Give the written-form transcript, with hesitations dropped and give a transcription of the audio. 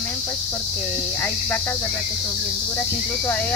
Pues porque hay vacas, ¿verdad?, que son bien duras, incluso a ella.